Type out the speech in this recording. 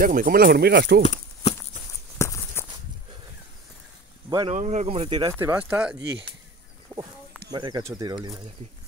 Ya que me comen las hormigas, tú. Bueno, vamos a ver cómo se tira este. Va hasta allí. Uf, vaya cacho tirolina hay aquí.